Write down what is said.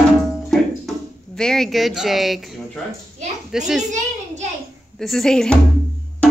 Okay. Very good, Jake. You want to try? Yeah. This is Aiden and Jake. This is Aiden.